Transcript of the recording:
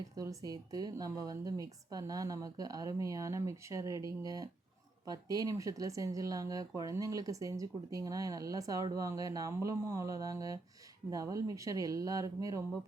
தூள் சேர்த்து நம்ம வந்து மிக்ஸ் பண்ணால் நமக்கு அருமையான மிக்சர் ரெடிங்க. 10 நிமிஷத்தில் செஞ்சிடலாங்க. குழந்தைங்களுக்கு செஞ்சு கொடுத்தீங்கன்னா நல்லா சாப்பிடுவாங்க. நம்மளும் அவ்வளோதாங்க. இந்த அவல் மிக்சர் எல்லாருக்குமே ரொம்ப.